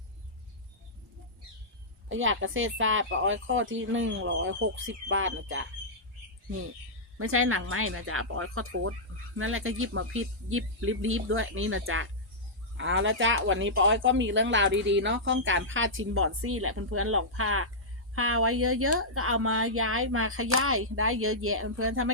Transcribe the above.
พญาเกษตรศาสตร์ป้าอ้อยข้อที่160 บาทนะจ๊ะ นี่ ไม่ใช่หนังไหมนะจ๊ะป้าอ้อยขอโทษนั่นแหละก็หยิบมาผิดหยิบรีบๆด้วยนี่นะจ๊ะ เอาละจ๊ะวันนี้ป้าอ้อยก็มีเรื่องราวดีๆเนาะของการผ้าชินบอนซี่แหละเพื่อนๆลองผ้าไว้เยอะๆก็เอามาย้ายมาขยายได้เยอะแยะเพื่อนๆถ้าไม่